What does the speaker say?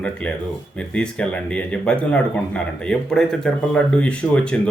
ఉండట్లేదు, మీరు తీసుకెళ్ళండి అని చెప్పి బతిమలాడుకుంటున్నారంట. ఎప్పుడైతే తిరుపతి లడ్డు ఇష్యూ వచ్చిందో.